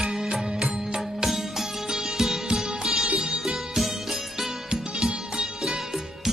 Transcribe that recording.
(no speech)